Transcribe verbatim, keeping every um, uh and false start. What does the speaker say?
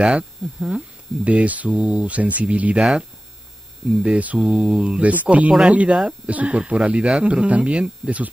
Uh-huh. de su sensibilidad, de su destino, de su corporalidad, de su corporalidad, uh-huh. pero también de sus